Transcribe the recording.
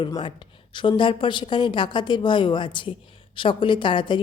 মাঠ। সন্ধ্যার পর সেখানে ডাকাতের ভয়ও আছে। সকলে তাড়াতাড়ি।